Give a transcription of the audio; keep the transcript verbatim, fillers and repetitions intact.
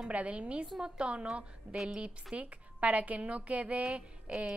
Del mismo tono del lipstick para que no quede eh,